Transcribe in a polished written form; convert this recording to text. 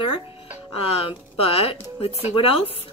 But let's see what else.